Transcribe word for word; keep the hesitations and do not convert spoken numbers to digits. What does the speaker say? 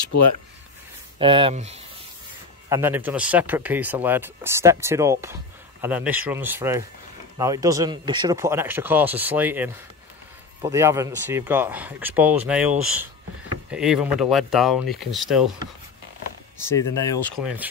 Split. Um, and then they've done a separate piece of lead, stepped it up, and then this runs through. Now it doesn't, they should have put an extra course of slate in, but they haven't, so you've got exposed nails. Even with the lead down, you can still see the nails coming through.